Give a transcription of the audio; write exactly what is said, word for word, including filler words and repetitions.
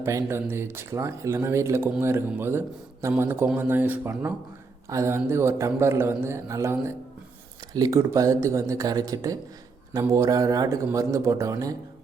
Paint வந்து வச்சுக்கலாம். இல்லைன்னா வீட்டில் குங்குமம் இருக்கும்போது நம்ம வந்து குங்குமம் தான் யூஸ் பண்ணணும். அதை வந்து ஒரு டம்ளரில் வந்து நல்லா வந்து லிக்விட் பதத்துக்கு வந்து கரைச்சிட்டு நம்ம ஒரு ஒரு ஆட்டுக்கு மருந்து போட்டவுடனே.